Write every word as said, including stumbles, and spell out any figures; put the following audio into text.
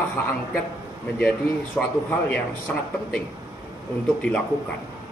Hak angket menjadi suatu hal yang sangat penting untuk dilakukan.